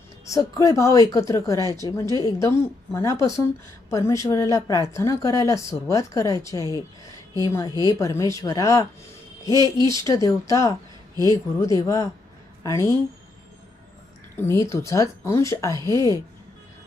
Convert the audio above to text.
सगळे भाव एकत्र करायचे, म्हणजे एकदम मनापासून परमेश्वराला प्रार्थना करायला सुरुवात करायची आहे. हे परमेश्वरा, हे इष्ट देवता, हे गुरुदेवा, आणि मी तुझाच अंश आहे.